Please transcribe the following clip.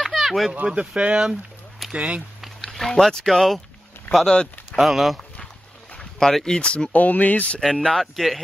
With the fam. Gang. Let's go. About to, I don't know. About to eat some Olneys and not get